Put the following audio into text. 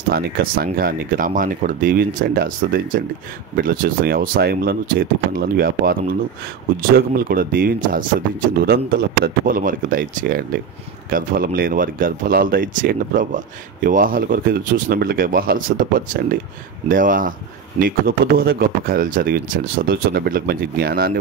స్థానిక సంఘాన్ని, గ్రామాన్ని కూడా దీవించండి, ఆశీర్వదించండి. బిడ్డలు చేస్తున్న వ్యవసాయములను, చేతి పనులను, వ్యాపారములను, ఉద్యోగములు కూడా దీవించి ఆశీర్వదించి నిరంతర ప్రతిఫలం వారికి దయచేయండి. గర్భఫలం లేని వారికి గర్భఫలాలు దయచేయండి ప్రభా. వివాహాల కొరకు ఎదురు చూసిన బిడ్డలకు వివాహాలు సిద్ధపరచండి. దేవా, నీ కృప ద్వారా గొప్ప కార్యాలు జరిగించండి. చదువుతున్న బిడ్డలకు మంచి జ్ఞానాన్ని.